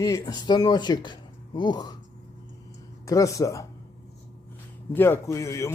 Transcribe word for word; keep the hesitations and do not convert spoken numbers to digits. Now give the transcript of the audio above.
І станочок, ух, краса. Дякую йому.